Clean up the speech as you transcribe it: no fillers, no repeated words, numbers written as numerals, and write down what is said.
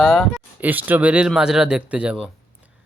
স্ট্রবেরির মাজরা দেখতে যাব।